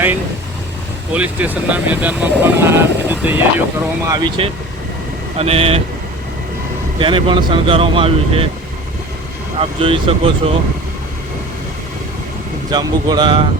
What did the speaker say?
Police સ્ટેશનના મેદાનમાં પણ આ બધી તૈયારીઓ કરવામાં આવી છે અને તેને પણ શણગારવામાં આવ્યું છે. આપ જોઈ શકો છો જાંબુઘોડા.